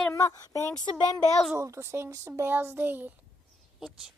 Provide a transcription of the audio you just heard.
Ama benimkisi bembeyaz oldu. Seninkisi beyaz değil. Hiç.